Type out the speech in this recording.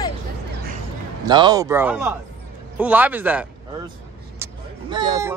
No, bro. Who live is that? Hers. Man.